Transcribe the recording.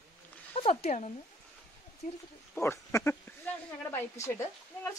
അത് സത്യമാണെന്ന്. ഇതാണ് ഞങ്ങളുടെ ബൈക്ക് ഷെഡ്. ഞങ്ങൾ.